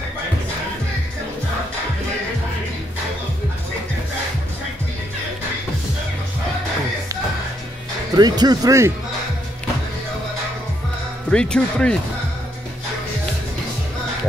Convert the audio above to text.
3, 2, 3. 3, 2, 3.